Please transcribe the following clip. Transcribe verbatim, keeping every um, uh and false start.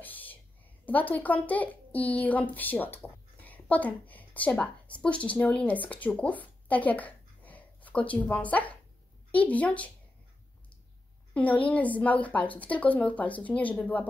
Dwa trójkąty i romb w środku. Potem trzeba spuścić neolinę z kciuków, tak jak w kocich wąsach, i wziąć neolinę z małych palców, tylko z małych palców, nie żeby była.